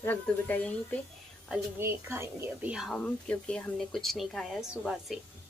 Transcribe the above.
रख दो बेटा यहीं पे। और ये खाएंगे अभी हम, क्योंकि हमने कुछ नहीं खाया है सुबह से।